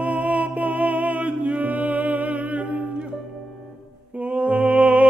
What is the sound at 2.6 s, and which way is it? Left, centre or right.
Music, right.